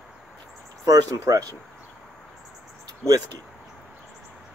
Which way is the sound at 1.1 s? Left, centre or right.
Right.